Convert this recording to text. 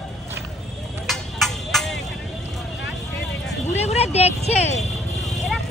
ঘুরে ঘুরে দেখছে।